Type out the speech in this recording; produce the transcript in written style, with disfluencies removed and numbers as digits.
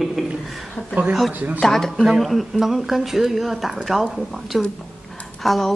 OK，行，能跟橘子娱乐打个招呼吗？就，Hello。